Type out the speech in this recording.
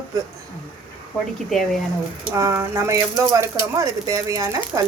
உப்பு. பொடிக்கு தேவையான உப்பு. நம்ம எவ்வளோ வறுக்கிறோமோ அதுக்கு தேவையான கல்.